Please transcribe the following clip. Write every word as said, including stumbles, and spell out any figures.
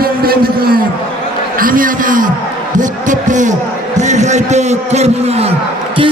বন্ধুগণ, আমি আমার বক্তব্য দীর্ঘায়িত করব না।